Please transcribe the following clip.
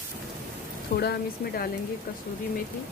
थोड़ा हम इसमें डालेंगे कसूरी मेथी।